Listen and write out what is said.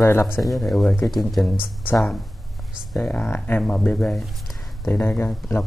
Đây Lập sẽ giới thiệu về cái chương trình XAMPP, XAMPP. Thì đây Lập.